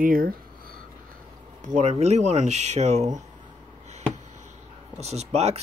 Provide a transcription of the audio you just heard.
Here, what I really wanted to show was this box.